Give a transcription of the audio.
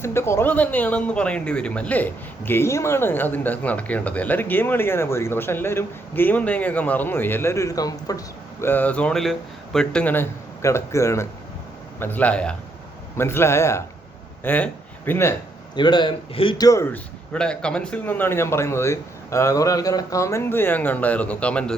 കുറവ് തന്നെയാണെന്ന് പറയേണ്ടി വരും അല്ലേ? ഗെയിമാണ് അതിന്റെ അകത്ത് നടക്കേണ്ടത്. എല്ലാവരും ഗെയിം കളിക്കാനാണ് പോയിരിക്കുന്നത്. പക്ഷെ എല്ലാവരും ഗെയിമും തേങ്ങയൊക്കെ മറന്നുപോയി. എല്ലാവരും ഒരു കംഫർട്ട് സോണിൽ പെട്ടിങ്ങനെ കിടക്കുകയാണ്. മനസ്സിലായ? മനസ്സിലായ? പിന്നെ ഇവിടെ ഹേറ്റേഴ്സ്, ഇവിടെ കമൻസിൽ നിന്നാണ് ഞാൻ പറയുന്നത്. കുറേ ആൾക്കാരുടെ കമൻറ്റ് ഞാൻ കണ്ടായിരുന്നു. കമൻറ്റ്.